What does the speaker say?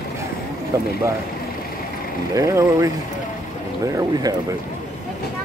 Coming by. And there we have it.